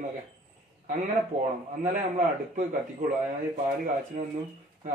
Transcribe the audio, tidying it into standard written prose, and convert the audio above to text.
അങ്ങനെ പോകണം, എന്നാലേ നമ്മൾ അടുപ്പ് കത്തിക്കുള്ളൂ. അതായത് പാല് കാച്ചിനൊന്നും.